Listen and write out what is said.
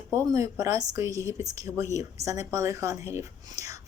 Повною поразкою єгипетських богів, занепалих ангелів.